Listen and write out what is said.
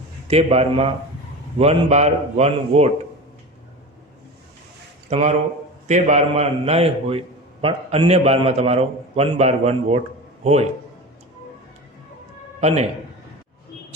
તે બારમાં 1 બાર 1 વોટ તમારો તે બારમાં નહીં હોય, પણ અન્ય બારમાં તમારો 1 બાર 1 વોટ હોય અને.